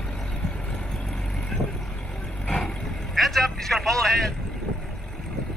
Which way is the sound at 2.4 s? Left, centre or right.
Left.